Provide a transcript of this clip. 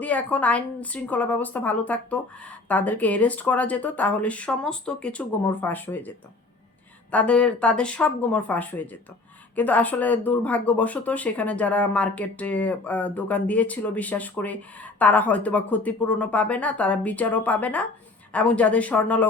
এখন আইন শৃঙ্খলা ব্যবস্থা ভালো থাকতো, তাদেরকে অ্যারেস্ট করা যেত, তাহলে সমস্ত কিছু গোমর ফাঁস হয়ে যেত। তাদের তাদের সব গোমর ফাঁস হয়ে যেত। কিন্তু আসলে দুর্ভাগ্যবশত সেখানে যারা মার্কেটে দোকান দিয়েছিল বিশ্বাস করে, তারা হয়তো বা ক্ষতিপূরণও পাবে না, তারা বিচারও পাবে না, এবং যাদের স্বর্ণালঙ্কার।